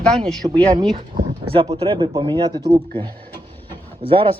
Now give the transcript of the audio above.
Питання, щоб я міг за потреби поміняти трубки. Зараз.